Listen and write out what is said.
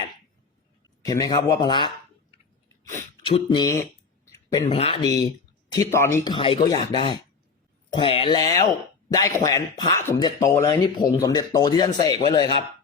เห็นไหมครับว่าพระ ชุดนี้เป็นพระดีที่ตอนนี้ใครก็อยากได้ แขวนแล้วได้แขวนพระสมเด็จโตเลยนี่ผงสมเด็จโตที่ท่านเสกไว้เลยครับ